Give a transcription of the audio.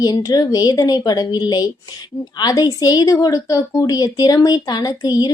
என்று வேதனைப்படவில்லை. அதை செய்து கொடுக்கக்கூடிய திறமை தனக்கு.